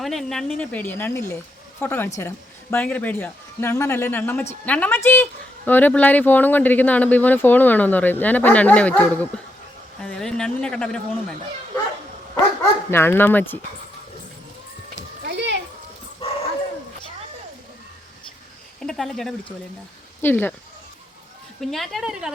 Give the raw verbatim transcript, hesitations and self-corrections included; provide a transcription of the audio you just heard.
അവനെ നണ്ണിനെ പേടിയാ. നണ്ണില്ലേ, ഫോട്ടോ കാണിച്ചു തരാം. ഭയങ്കര പേടിയാ. നണ്ണനല്ലേ നണ്ണമ്മച്ചി, നണ്ണമ്മച്ചി. ഓരോ പിള്ളേർ ഈ ഫോണും കൊണ്ടിരിക്കുന്ന കാണുമ്പോൾ ഇവന് ഫോൺ വേണമെന്ന് പറയും. ഞാനപ്പം നണ്ണിനെ വെച്ച് കൊടുക്കും. അതെ, അവര് നണ്ണിനെ കണ്ട പിന്നെ ഫോണും വേണ്ട. നണ്ണമ്മച്ചി. എന്റെ തല ജട പിടിച്ച പോലെ ഉണ്ടാ? ഇല്ല. കുഞ്ഞാറ്റയുടെ ഒരു കഥ.